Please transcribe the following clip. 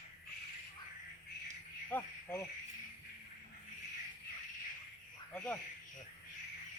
Ha, tamam. Aga.